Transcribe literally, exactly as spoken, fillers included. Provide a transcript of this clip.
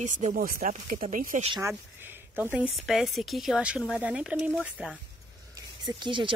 Isso de eu mostrar porque tá bem fechado. Então tem espécie aqui que eu acho que não vai dar nem pra mim mostrar. Isso aqui, gente,